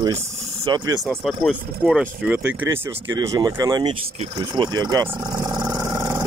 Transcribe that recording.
То есть, соответственно, с такой скоростью, это и крейсерский режим, экономический. То есть, вот я газ.